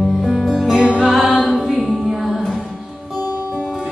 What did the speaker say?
Que vado via.